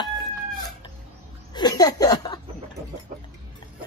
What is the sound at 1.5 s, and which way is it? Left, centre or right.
Chuckle, centre.